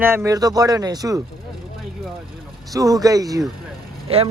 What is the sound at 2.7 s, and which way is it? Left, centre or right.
Speech, centre.